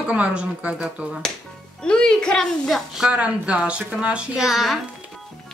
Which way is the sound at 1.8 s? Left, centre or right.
Centre.